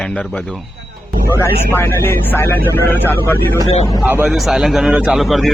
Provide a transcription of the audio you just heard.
Splendor બધું. તો guys, finally silent generator ચાલુ કરી દીધું છે. આ બાજુ સાયલન્ટ જનરેટર ચાલુ કરી દીધું.